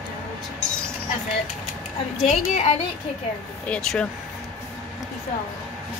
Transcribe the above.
F it. I mean, dang it, I didn't kick him. Yeah, true. He fell.